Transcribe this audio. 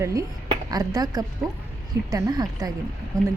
ಅಲ್ಲಿ ಅರ್ಧ ಕಪ್ಪು ಹಿಟ್ಟನ್ನು ಹಾಕ್ತಾಯಿದ್ದೀನಿ. ಒಂದು.